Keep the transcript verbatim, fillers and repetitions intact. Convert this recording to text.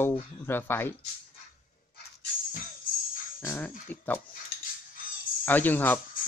U R phẩy. Đó, tiếp tục. Ở trường hợp.